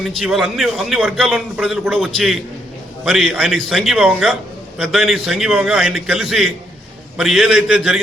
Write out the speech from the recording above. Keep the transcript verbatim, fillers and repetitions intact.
నుంచి ఇవాళ అన్ని అన్ని వర్గాల్లో ఉన్న ప్రజలు కూడా వచ్చి మరి ఆయనకి సంఘీభావంగా, పెద్ద ఆయనకి సంఘీభావంగా ఆయన్ని కలిసి మరి ఏదైతే జరిగిందో.